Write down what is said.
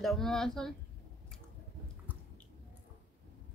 Don't want some?